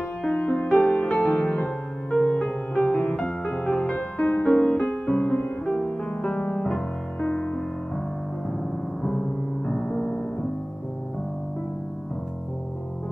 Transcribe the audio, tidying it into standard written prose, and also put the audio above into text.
(no speech)